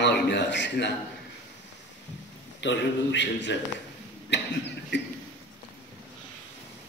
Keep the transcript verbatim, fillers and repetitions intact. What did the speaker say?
Mąż miała syna, to żeby był księdzem.